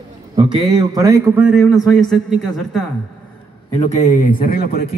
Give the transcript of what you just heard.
Ok, por ahí, compadre, unas fallas técnicas ahorita en lo que se arregla por aquí.